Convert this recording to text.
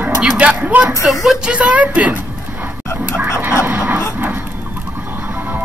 You got what just happened?